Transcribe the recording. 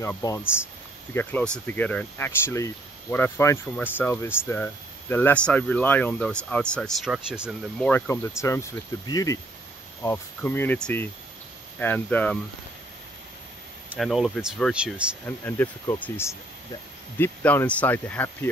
Our bonds to get closer together. And actually, what I find for myself is the less I rely on those outside structures and the more I come to terms with the beauty of community and all of its virtues and difficulties, deep down inside, the happier.